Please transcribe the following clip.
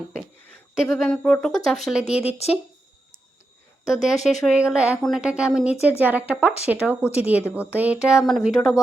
তো এভাবে আমি পুরোটুকু চাপ সেলাই দিয়ে দিচ্ছি। তো দেওয়া শেষ হয়ে গেল। এখন এটাকে আমি নিচের যে আর একটা পার্ট সেটাও কুচি দিয়ে দেবো। তো এটা মানে ভিডিওটা।